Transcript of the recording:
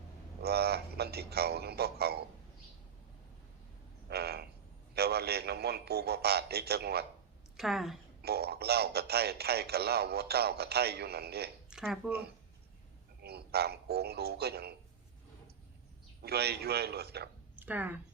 ว่ามันสิเข้าหรือบ่เข้า แต่ว่าเลขน้ำมนต์ปู่บ่พลาดเด้จักงวด ค่ะ บ่ออกลาวกับไทย ไทยกับลาว บ่ลาวกับไทยอยู่นั่นเด้ ค่ะปู่ ข้ามโขงดูก็ยังย้วยๆ โลดครับ ค่ะ